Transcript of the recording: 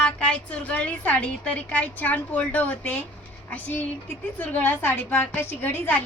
काय चुरगळली साडी तरी काय छान फोल्ड होते. अशी किती चुरगळा साडी पहा कशी घडी झाली.